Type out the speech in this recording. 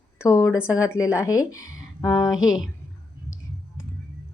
थोडंसं घातलेलं आहे हे.